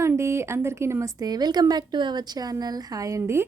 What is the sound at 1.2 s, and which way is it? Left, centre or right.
A woman's voice, right.